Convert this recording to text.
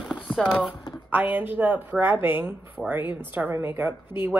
So I ended up grabbing, before I even start my makeup, the